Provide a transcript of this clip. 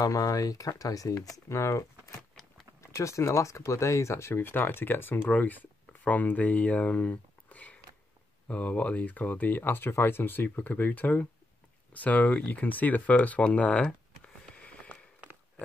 Are my cacti seeds. Now, just in the last couple of days actually, we've started to get some growth from the, oh, what are these called? The Astrophytum Superkabuto. So you can see the first one there.